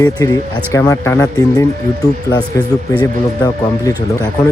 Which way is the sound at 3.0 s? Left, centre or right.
Centre.